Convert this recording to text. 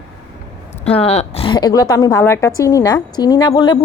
এগুলো তো আমি ভালো একটা চিনি না, চিনি না বললে।